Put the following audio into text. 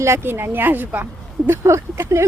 কিনা নিয়ে আসবা দোকানে।